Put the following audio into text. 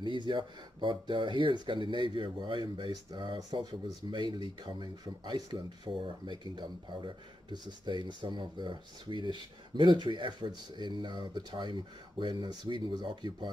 Indonesia, but here in Scandinavia, where I am based, sulfur was mainly coming from Iceland for making gunpowder to sustain some of the Swedish military efforts in the time when Sweden was occupied.